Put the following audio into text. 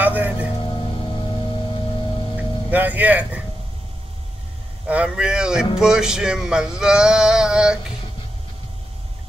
Bothered. Not yet. I'm really pushing my luck.